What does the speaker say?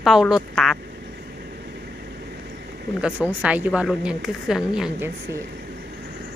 เป่ารถตัด คุณก็สงสัยอยู่ว่ารถหยังคือเครื่องอิหยังจั่งซี้